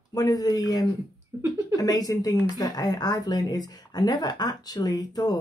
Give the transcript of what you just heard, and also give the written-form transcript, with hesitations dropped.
One of the amazing things that I've learned is I never actually thought.